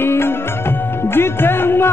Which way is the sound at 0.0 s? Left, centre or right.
Left.